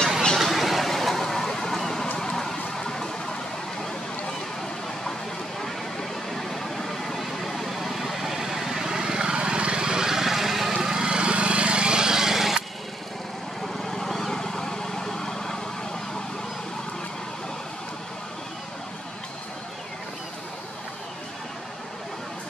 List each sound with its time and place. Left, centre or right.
0.4 s a sound: centre
5.6 s vehicle: centre
10.7 s vehicle: centre
13.7 s vehicle: centre